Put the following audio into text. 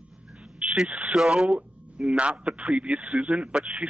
She's so not the previous Susan, but she's